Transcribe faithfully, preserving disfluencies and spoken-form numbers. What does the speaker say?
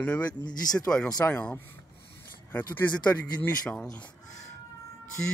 dix étoiles, j'en sais rien. Hein. Toutes les étoiles du guide Michelin. Hein, qui